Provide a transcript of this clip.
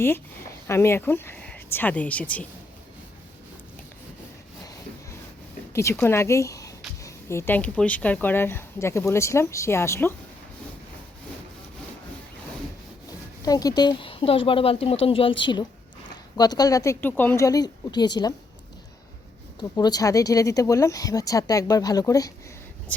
দিয়ে আমি এখন ছাদে এসেছি। কিছুক্ষণ আগেই এই ট্যাঙ্কি পরিষ্কার করার যাকে বলেছিলাম সে আসলো। ট্যাঙ্কিতে 10-12 বালতি মতন জল ছিল। গতকাল রাতে একটু কম জলই উঠিয়েছিলাম, তো পুরো ছাদে ঢেলে দিতে বললাম। এবার ছাদটা একবার ভালো করে।